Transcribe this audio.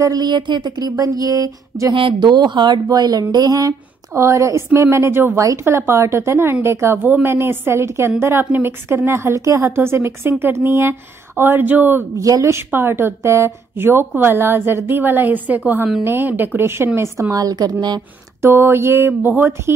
कर लिए थे। तकरीबन ये जो हैं 2 हार्ड बॉयल अंडे हैं और इसमें मैंने जो वाइट वाला पार्ट होता है ना अंडे का, वो मैंने इस सैलेड के अंदर आपने मिक्स करना है, हल्के हाथों से मिक्सिंग करनी है। और जो येलोइश पार्ट होता है, योक वाला, जर्दी वाला हिस्से को हमने डेकोरेशन में इस्तेमाल करना है। तो ये बहुत ही